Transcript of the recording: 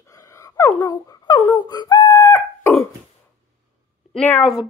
Oh no, oh no. Ah! Now the